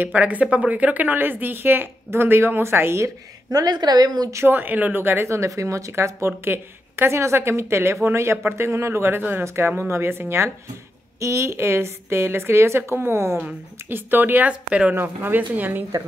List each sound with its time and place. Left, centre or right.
0.0 s speech: centre
3.6 s a woman's voice: right
4.3 s speech: right; by 15.0 s centre
15.0 s speech: right